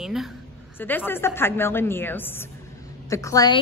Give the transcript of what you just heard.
So this is the Pugmill in use. The clay